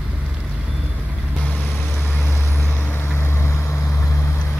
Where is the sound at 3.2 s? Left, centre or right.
Left.